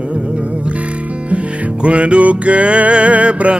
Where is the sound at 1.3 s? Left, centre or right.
Right.